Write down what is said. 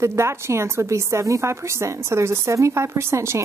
That chance would be 75%. So there's a 75% chance.